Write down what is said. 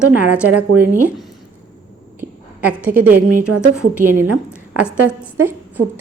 নাড়াচাড়া করে নিয়ে 1 থেকে 1.5 মিনিট মতো ফুটিয়ে নিলাম। আস্তে আস্তে ফুটতে।